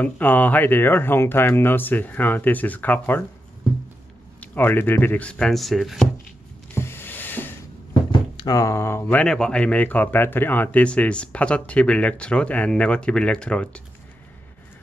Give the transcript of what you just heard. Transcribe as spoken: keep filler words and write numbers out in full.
Uh, hi there, long time no see. Uh, this is copper, a little bit expensive. Uh, whenever I make a battery, uh, this is positive electrode and negative electrode.